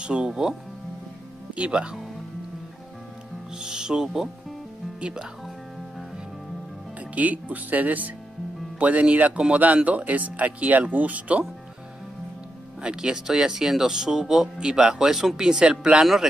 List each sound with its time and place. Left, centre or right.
0.0 s music: centre
0.3 s speech: centre
3.5 s music: centre
5.0 s speech: centre
7.0 s speech: right
12.8 s speech: centre
16.0 s speech: centre